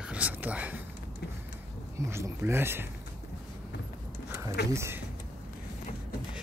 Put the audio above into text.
Красота. Можно гулять, ходить.